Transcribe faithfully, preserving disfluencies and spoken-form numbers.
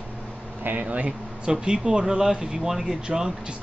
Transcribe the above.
Apparently. So people in real life, if you want to get drunk, just